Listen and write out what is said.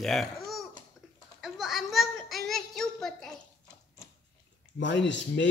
Yeah. I miss your birthday. Mine is May.